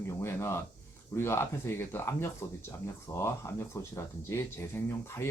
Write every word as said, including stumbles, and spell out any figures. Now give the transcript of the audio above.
경우에는 우리가 앞에서 얘기했던 압력솥 있죠. 압력솥, 압력솥이라든지 재생용 타이어.